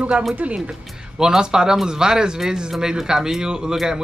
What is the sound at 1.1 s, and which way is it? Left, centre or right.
Speech, centre.